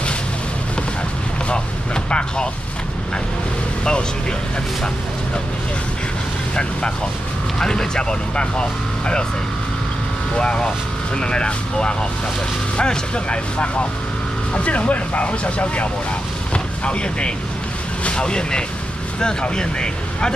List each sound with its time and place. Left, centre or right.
2.0 s vehicle: left
7.5 s speech: centre
10.3 s speech: left
16.5 s vehicle: left
18.0 s speech: left